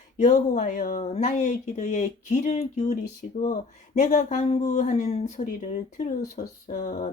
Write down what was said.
여호와여, 나의 기도에 귀를 기울이시고 내가 간구하는 소리를 들으소서.